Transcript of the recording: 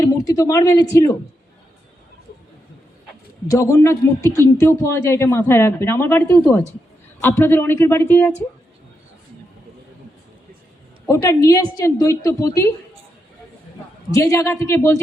মূর্তি তো মার্বেলে ছিল। জগন্নাথ মূর্তি কিনতেও পাওয়া যায়, এটা মাথায় রাখবেন। আমার বাড়িতেও তো আছে, আপনাদের অনেকের বাড়িতেই আছে। ওটা নিয়ে এসছেন দৈত্যপতি, যে জায়গা থেকে বলছে।